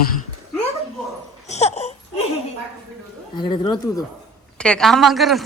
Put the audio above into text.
આગળ તો રોતું હતું. ઠેક આમાં કરો.